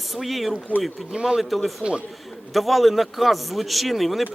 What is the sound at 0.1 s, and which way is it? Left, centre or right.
Speech, centre.